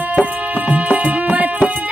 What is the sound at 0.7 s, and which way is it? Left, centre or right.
Music, right.